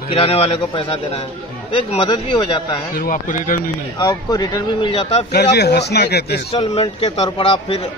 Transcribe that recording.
किराने वाले को पैसा देना है, तो एक मदद भी हो जाता है। फिर वो आपको रिटर्न भी मिलता है। आपको रिटर्न भी मिल जाता है। फिर कर्ज़े हसना कहते हैं। इंस्टॉलमेंट के तौर पर आप फिर।